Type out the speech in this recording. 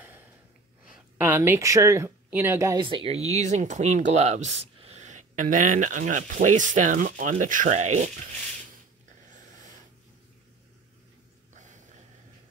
Make sure, you know, guys, that you're using clean gloves. And then I'm going to place them on the tray.